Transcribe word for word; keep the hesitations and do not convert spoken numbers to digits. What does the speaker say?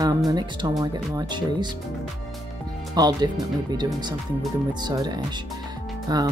Um, the next time I get lychees, I'll definitely be doing something with them with soda ash. Um,